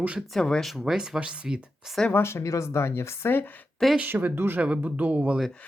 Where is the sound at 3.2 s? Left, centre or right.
Left.